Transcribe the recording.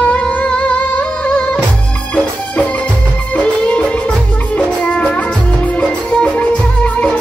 (no speech)